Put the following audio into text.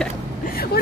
What